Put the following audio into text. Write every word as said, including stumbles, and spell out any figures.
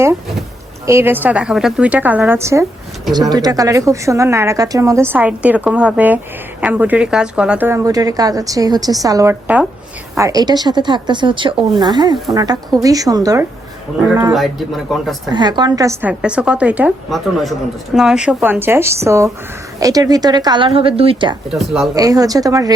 এই ড্রেসটা দেখাবো, এটা দুইটা কালার আছে। So, দুইটা কালারই খুব সুন্দর। নায়রা কাটের মধ্যে সাইড দিয়ে এরকম ভাবে এমব্রয়ডারি কাজ, গলাতেও এমব্রয়ডারি কাজ আছে। এই হচ্ছে সালোয়ারটা, আর এটার সাথে থাকতেছে হচ্ছে ওড়না। হ্যাঁ, ওড়নাটা খুবই সুন্দর। ওড়নাটা একটু লাইট ডিপ, মানে কন্ট্রাস্ট থাকবে। হ্যাঁ, কন্ট্রাস্ট থাকবে। সো কত এটা? মাত্র নয়শো পঞ্চাশ টাকা। নয়শো পঞ্চাশ। সো এটার ভিতরে কালার হবে দুইটা। এটা হচ্ছে লাল। এই হচ্ছে তোমার।